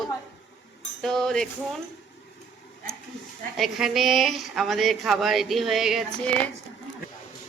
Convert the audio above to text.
তো দেখুন, এখানে আমাদের খাবার রেডি হয়ে গেছে।